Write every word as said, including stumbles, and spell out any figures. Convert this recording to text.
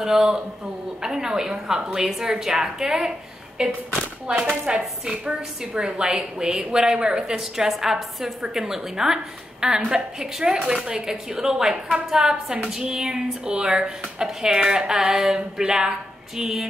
Little, I don't know what you want to call it, blazer jacket. It's, like I said, super, super lightweight. Would I wear it with this dress? Absolutely not. Um, but picture it with like a cute little white crop top, some jeans, or a pair of black jeans.